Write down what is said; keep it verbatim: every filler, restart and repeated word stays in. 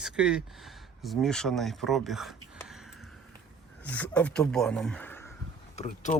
Низький змішаний пробіг з автобаном. При тому